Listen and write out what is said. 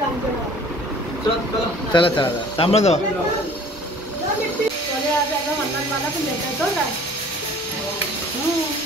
चला चला चला, सांभाळून जावा. मला पण भेटायचं काय.